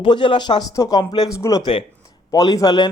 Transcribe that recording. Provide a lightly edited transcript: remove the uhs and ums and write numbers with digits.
উপজেলা স্বাস্থ্য কমপ্লেক্সগুলোতে পলিভ্যালেন্ট।